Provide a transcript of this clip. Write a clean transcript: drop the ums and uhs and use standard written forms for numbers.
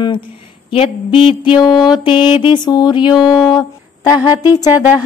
यद्भीत्योतेदि सूर्यो दहति च।